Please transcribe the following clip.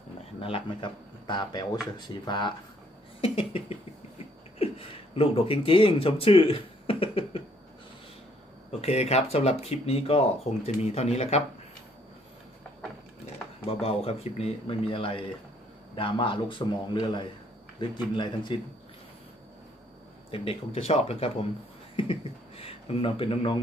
น่ารักไหมครับ ตาแป๋วสีฟ้า ลูกดกจริงๆ สมชื่อ โอเคครับสำหรับคลิปนี้ก็คงจะมีเท่านี้แหละครับ เบาๆครับคลิปนี้ไม่มีอะไรดราม่าลุกสมองหรืออะไร หรือกินอะไรทั้งสิ้น เด็กๆคงจะชอบนะครับผม น้องๆเป็นน้องๆ